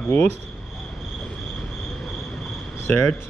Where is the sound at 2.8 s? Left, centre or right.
Left.